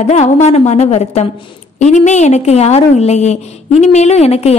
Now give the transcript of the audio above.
அவமானமான வருத்தம். இனிமே எனக்கு யாரும் இல்லையே, இனிமேலும் எனக்கு.